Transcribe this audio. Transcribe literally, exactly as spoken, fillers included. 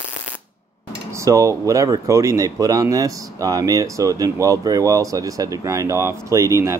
So whatever coating they put on this, I uh, made it so it didn't weld very well, so I just had to grind off plating that's